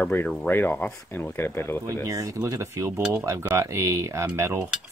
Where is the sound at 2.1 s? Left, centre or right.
Right.